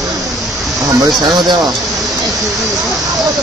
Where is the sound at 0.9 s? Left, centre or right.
Right.